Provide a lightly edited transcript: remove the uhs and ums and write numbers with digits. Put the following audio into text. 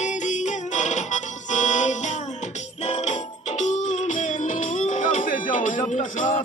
चलते जाओ जब तक रात।